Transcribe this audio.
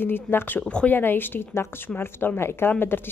يتناقشوا، خويا أنا يشتي يتناقش مع الفطور مع إكرام، ما درتيش.